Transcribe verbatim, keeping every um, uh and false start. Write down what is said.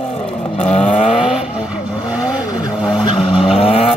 (no speech)